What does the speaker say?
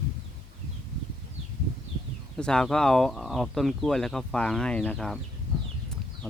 ลูกสาวก็เอาต้นกล้วยแล้วก็ฟางให้นะครับ เอา